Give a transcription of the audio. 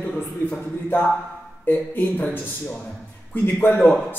Che lo studio di fattibilità entra in cessione. Quindi quello.